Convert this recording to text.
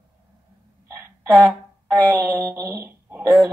Sorry. There's